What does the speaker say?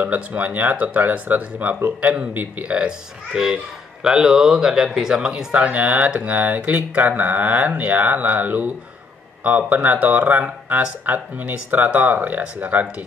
Download semuanya, totalnya 150 Mbps. Oke. Lalu kalian bisa menginstalnya dengan klik kanan ya, lalu open atau run as administrator ya, silakan.